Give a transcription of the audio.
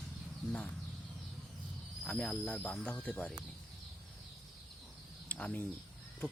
না, আমি আল্লাহর বান্দা হতে পারিনি। আমি।